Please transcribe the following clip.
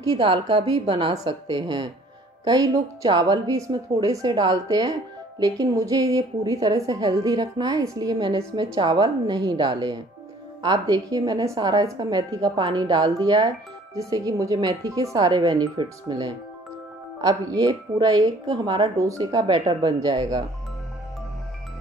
की दाल का भी बना सकते हैं। कई लोग चावल भी इसमें थोड़े से डालते हैं, लेकिन मुझे ये पूरी तरह से हेल्दी रखना है, इसलिए मैंने इसमें चावल नहीं डाले हैं। आप देखिए मैंने सारा इसका मेथी का पानी डाल दिया है, जिससे कि मुझे मेथी के सारे बेनिफिट्स मिलें। अब ये पूरा एक हमारा डोसे का बैटर बन जाएगा।